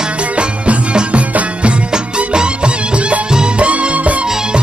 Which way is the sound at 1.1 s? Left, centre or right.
Right.